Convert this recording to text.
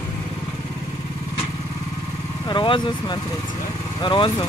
Розу смотрите. Розу.